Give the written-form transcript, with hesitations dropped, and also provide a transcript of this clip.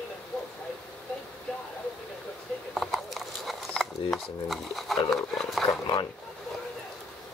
It's loose, and then the other one. Come on.